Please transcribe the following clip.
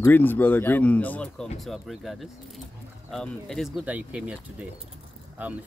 Greetings, brother. Greetings. You're welcome to Aburi Gardens. It is good that you came here today. If